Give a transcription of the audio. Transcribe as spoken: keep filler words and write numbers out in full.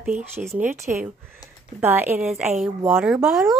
She's new too, but it is a water bottle.